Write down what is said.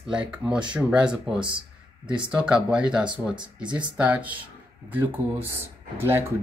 Like mushroom, rhizopus, they store carbohydrate as what? Is it starch, glucose, glycogen?